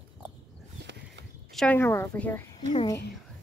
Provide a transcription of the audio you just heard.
Showing her we're over here. All right.